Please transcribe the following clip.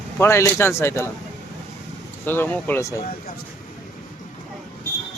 पळायला चान्स आहे त्याला, सगळं मोकळंच आहे.